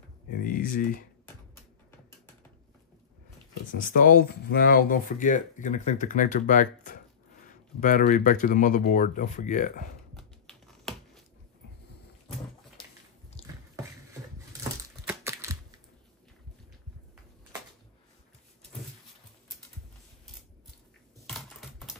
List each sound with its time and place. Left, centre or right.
0.4 s speech: left
3.7 s speech: left
10.1 s a sound: centre
13.4 s a sound: centre
15.0 s typing: centre
21.3 s typing: centre